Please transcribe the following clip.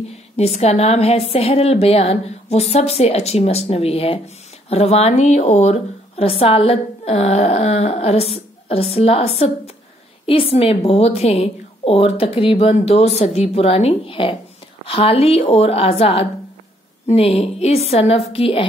जिसका नाम है सहर अल बयान, वो सबसे अच्छी मसनवी है। रवानी और रसलासत इसमें बहुत हैं और तकरीबन 2 सदी पुरानी है। हाली और आज़ाद ने इस सनफ की।